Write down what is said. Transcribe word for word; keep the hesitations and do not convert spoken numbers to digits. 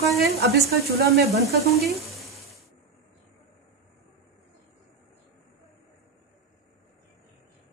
है। अब इसका चूल्हा मैं बंद कर दूंगी।